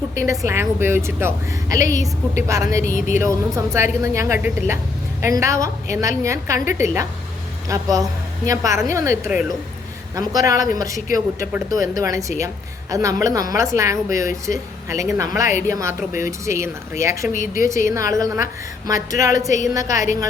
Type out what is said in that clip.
കുട്ടീന്റെ സ്ലാങ് ഉപയോഗിച്ചിട്ടോ അല്ലെ ഈ കുട്ടി പറഞ്ഞ രീതിയിലോ ഒന്നും സംസാരിക്കുന്നത് ഞാൻ കണ്ടിട്ടില്ല. ഉണ്ടാവാം, എന്നാലും ഞാൻ കണ്ടിട്ടില്ല. അപ്പോൾ ഞാൻ പറഞ്ഞു വന്നത് ഇത്രയേ ഉള്ളൂ. നമുക്കൊരാളെ വിമർശിക്കുകയോ കുറ്റപ്പെടുത്തുകയോ എന്ത് വേണമെങ്കിൽ ചെയ്യാം. അത് നമ്മൾ നമ്മളെ സ്ലാങ് ഉപയോഗിച്ച് അല്ലെങ്കിൽ നമ്മളെ ഐഡിയ മാത്രം ഉപയോഗിച്ച് ചെയ്യുന്ന റിയാക്ഷൻ വീഡിയോ ചെയ്യുന്ന ആളുകൾ എന്ന് പറഞ്ഞാൽ മറ്റൊരാൾ ചെയ്യുന്ന കാര്യങ്ങൾ.